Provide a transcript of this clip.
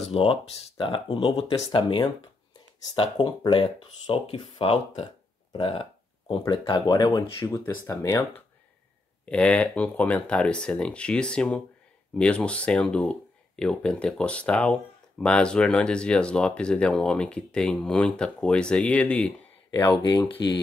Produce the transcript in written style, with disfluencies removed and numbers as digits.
Lopes, tá? O Novo Testamento está completo, só o que falta para completar agora é o Antigo Testamento. É um comentário excelentíssimo, mesmo sendo eu pentecostal, mas o Hernandes Dias Lopes, ele é um homem que tem muita coisa e ele é alguém que